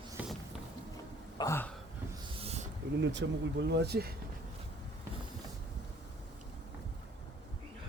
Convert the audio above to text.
아, 오늘은 제목을 뭘로 하지?